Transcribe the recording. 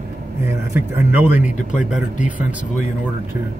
And I know they need to play better defensively in order to